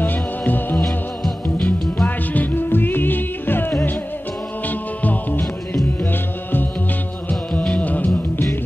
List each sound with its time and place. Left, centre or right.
0.0 s music: left
0.8 s music: centre
2.0 s music: left
7.8 s music: left